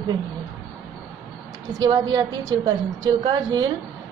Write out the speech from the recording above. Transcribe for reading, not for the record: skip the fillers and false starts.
पे ही है। इसके बाद ये आती है चिल्का झील। चिल्का झील।